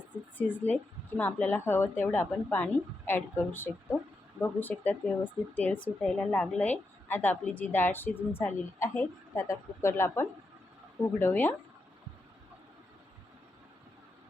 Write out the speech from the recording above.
शिजले की मग आपल्याला हवं तेवढं आपण पाणी ॲड करू शकतो. बघू शकतात व्यवस्थित तेल सुटायला लागलं आहे. आता आपली जी डाळ शिजून झालेली आहे तर आता कुकरला आपण उघडवूया.